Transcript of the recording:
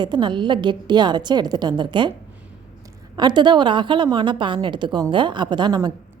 சேர்த்து நல்லா கெட்டியாக அரைச்சி எடுத்துகிட்டு வந்திருக்கேன். அடுத்ததாக ஒரு அகலமான பேன் எடுத்துக்கோங்க. அப்போ தான் நம்ம